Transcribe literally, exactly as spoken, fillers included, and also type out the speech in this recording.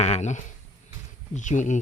เนาะ ยุง